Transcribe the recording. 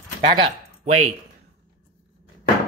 Back up. Wait.